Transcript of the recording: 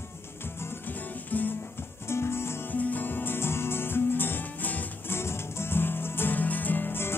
(no speech)